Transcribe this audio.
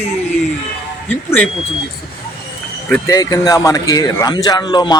Improve అయిపోతుంది food. ప్రత్యేకంగా మనకి రంజాన్లో.